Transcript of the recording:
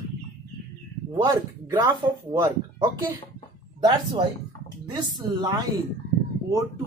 Work, graph of work. Okay, that's why this line O to